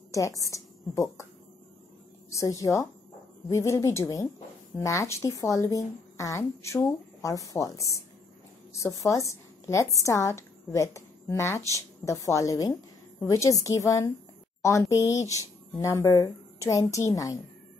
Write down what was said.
Textbook. So here we will be doing match the following and true or false. So first let's start with match the following, which is given on page number 29.